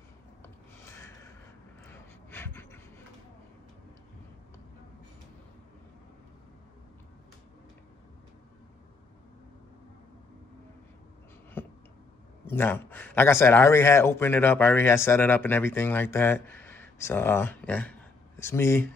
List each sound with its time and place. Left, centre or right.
0.8 s gasp: centre
1.9 s pant: centre
11.6 s a sound: centre
12.4 s speech: centre